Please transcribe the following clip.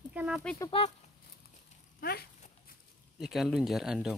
Ikan apa itu, Pak? Hah? Ikan lunjar andong.